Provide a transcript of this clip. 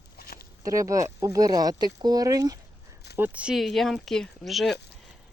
Треба убирати корень. Оці ямки вже.